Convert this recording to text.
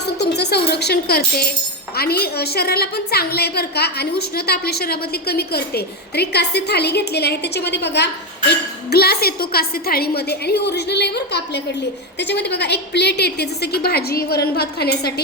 तुमचं संरक्षण करते आणि शरीराला पण चांगलं आहे बरं का, आणि उष्णता आपल्या शरीरामधली कमी करते. तर एक कास्य थाळी घेतलेली आहे, त्याच्यामध्ये बघा एक ग्लास येतो कास्य थाळीमध्ये आणि ओरिजिनल आहे बरं का आपल्याकडली. त्याच्यामध्ये बघा एक प्लेट येते, जसं की भाजी वरण भात खाण्यासाठी.